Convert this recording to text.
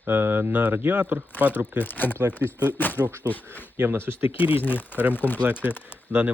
На радіатор, патрубки, комплект із трьох штук. Є в нас ось такі різні ремкомплекти. Даний.